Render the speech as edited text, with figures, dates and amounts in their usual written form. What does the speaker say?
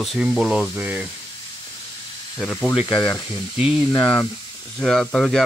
Símbolos de República de Argentina, o sea, tal vez ya.